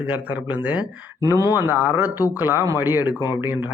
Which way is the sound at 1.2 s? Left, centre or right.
Right.